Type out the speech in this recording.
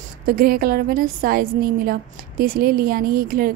तो grey colour में ना साइज़ नहीं मिला, तो इसलिए लिया नहीं।